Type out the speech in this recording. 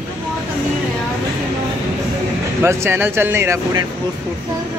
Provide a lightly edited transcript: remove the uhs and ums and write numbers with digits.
बहुत अमीर है यार, बस चैनल चल नहीं रहा, food and food.